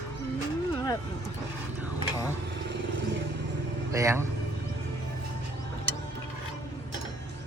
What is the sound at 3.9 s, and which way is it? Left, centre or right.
Speech, centre.